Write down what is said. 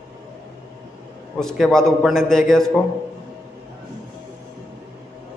उसके बाद उबलने देंगे इसको।